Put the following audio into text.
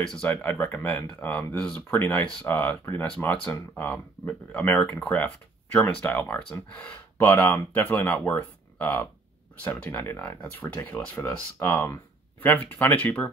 Places I'd recommend. This is a pretty nice Märzen, American craft, German style Märzen, but definitely not worth $17.99. That's ridiculous for this. If you find it cheaper,